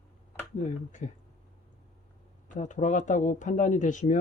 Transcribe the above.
네, 이렇게 다 돌아갔다고 판단이 되시면.